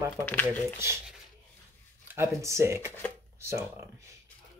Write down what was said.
My fucking hair, bitch. I've been sick, so.